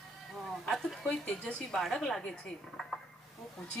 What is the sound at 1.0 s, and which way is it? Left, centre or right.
Speech, left.